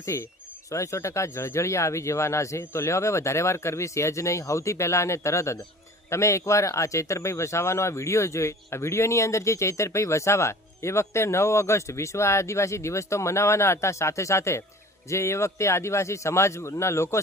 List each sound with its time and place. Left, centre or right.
0.1 s speech: left